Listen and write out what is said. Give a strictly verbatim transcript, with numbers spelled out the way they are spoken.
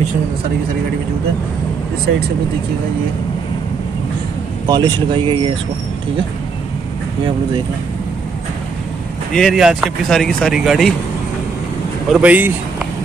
सारी की सारी गाड़ी मौजूद है। इस साइड से भी देखिएगा, ये पॉलिश लगाई गई है इसको, ठीक है, ये आप लोग देख लें। ये रही आज की आपकी सारी की सारी गाड़ी। और भाई।